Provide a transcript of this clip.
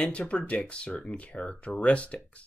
And to predict certain characteristics.